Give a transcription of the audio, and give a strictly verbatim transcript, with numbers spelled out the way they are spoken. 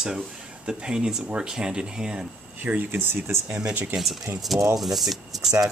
So the paintings work hand in hand. Here you can see this image against a pink wall, and that's exactly